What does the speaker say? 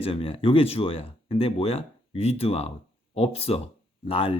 점이야. 요게 주어야. 근데 뭐야? without. 없어.